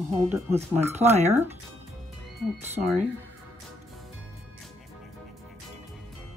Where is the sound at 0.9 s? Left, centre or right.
Right.